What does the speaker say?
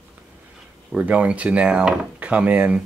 We're going to now come in.